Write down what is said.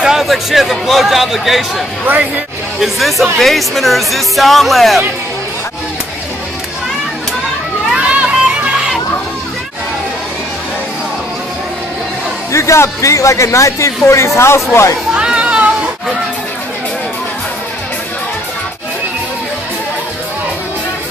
Sounds like she has a blowjob obligation. Right here. Is this a basement or is this sound lab? You got beat like a 1940s housewife.